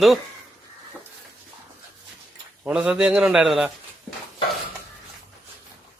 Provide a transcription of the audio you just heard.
ഓണസദ്യ എങ്ങനെ ഉണ്ടായിരുന്നടാ?